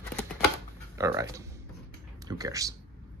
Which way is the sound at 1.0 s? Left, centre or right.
Centre.